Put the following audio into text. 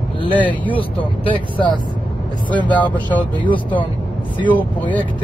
ליוסטון, טקסס, 24 שעות ביוסטון, סיור פרויקטים.